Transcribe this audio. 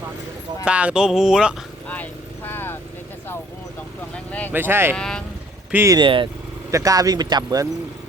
สร้างตัวภูเนาะ ไอ้ถ้าเป็นจะเศร้ากูต้องช่วงแรงๆ ไม่ใช่ พี่เนี่ยจะกล้าวิ่งไปจับเหมือน